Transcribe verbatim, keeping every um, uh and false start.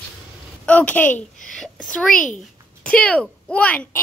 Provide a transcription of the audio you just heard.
Okay, three, two, one.